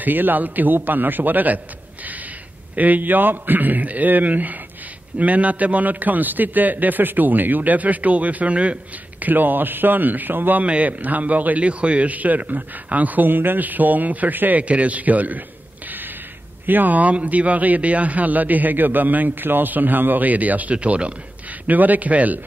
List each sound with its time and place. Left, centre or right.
0.0 s speech: right
2.7 s speech: right
9.2 s speech: right
10.6 s speech: right
16.6 s speech: right
21.6 s speech: right